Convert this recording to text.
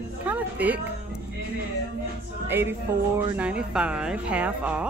Kind of thick. $84.95, half off.